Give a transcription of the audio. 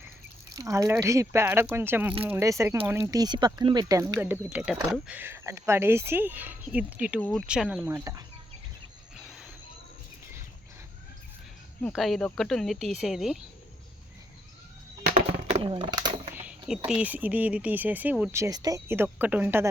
Already పేడ కొంచెం ఉండేసరికి మార్నింగ్ తీసి పక్కన పెట్టాను గడ్డి పెట్టేటప్పుడు, అది పడేసి ఇటు ఊడ్చాను అనమాట. ఇంకా ఇదొక్కటి ఉంది తీసేది. ఇదిగోండి, ఇది తీసేసి ఊడ్చేస్తే ఇది ఒక్కటి ఉంటుంది.